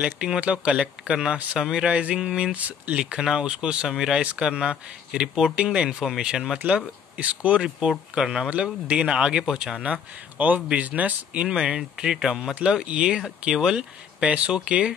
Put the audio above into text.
collecting मतलब collect करना, summarising means लिखना, उसको समराइज करना, reporting the information मतलब इसको रिपोर्ट करना मतलब देना, आगे पहुंचाना, of business in monetary term मतलब ये केवल पैसों के